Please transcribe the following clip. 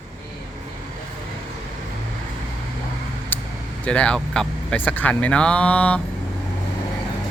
จะได้เอากลับไปสักคันไหมเนาะ